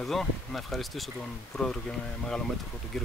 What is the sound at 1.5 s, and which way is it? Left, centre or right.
Speech, left.